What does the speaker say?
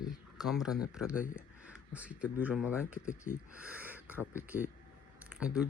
Камера не передає, оскільки дуже маленькі такі крапельки йдуть.